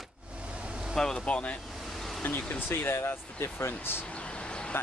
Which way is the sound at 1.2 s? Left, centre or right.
Left.